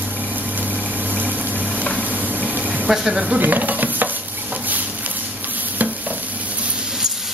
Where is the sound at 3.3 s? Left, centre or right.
Right.